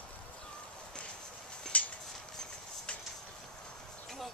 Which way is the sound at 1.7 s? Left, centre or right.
Left.